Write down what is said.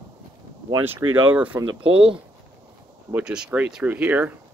One street over from the pool, which is straight through here.